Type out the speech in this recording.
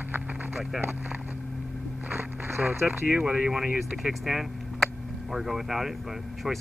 Like that. So it's up to you whether you want to use the kickstand or go without it, but choice.